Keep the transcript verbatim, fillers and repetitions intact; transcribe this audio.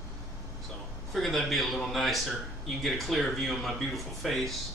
So, figured that'd be a little nicer. You can get a clearer view of my beautiful face.